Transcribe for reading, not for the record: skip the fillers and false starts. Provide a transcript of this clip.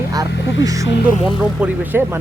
আর খুবই সুন্দর মনোরম পরিবেশে। মানে।